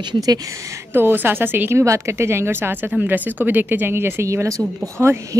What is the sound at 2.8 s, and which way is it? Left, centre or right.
Speech, right.